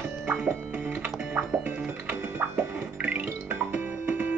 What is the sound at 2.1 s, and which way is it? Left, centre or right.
Music, right.